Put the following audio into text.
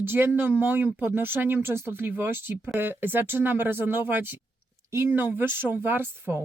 Codziennym moim podnoszeniem częstotliwości zaczynam rezonować inną, wyższą warstwą.